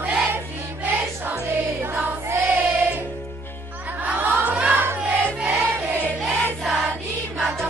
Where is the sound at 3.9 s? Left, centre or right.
Right.